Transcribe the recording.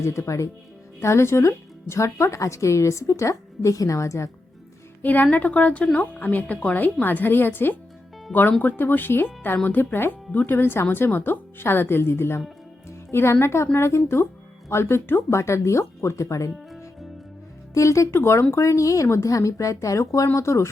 যেতে পারে। তাহলে চলুন ঝটপট আজকের এই রেসিপিটা দেখে নেওয়া যাক। এই রান্নাটা করার জন্য আমি একটা কড়াই মাঝারি আছে গরম করতে বসিয়ে তার মধ্যে প্রায় 2 টেবিল চামচের মতো সাদা তেল দিয়ে দিলাম। এই রান্নাটা আপনারা কিন্তু অল্প একটু বাটার দিয়েও করতে পারেন। তেলটা একটু গরম করে নিয়ে এর মধ্যে আমি প্রায় 13 কোয়ার মতো রসুন।